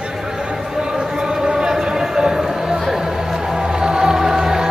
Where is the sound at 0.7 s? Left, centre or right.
Right.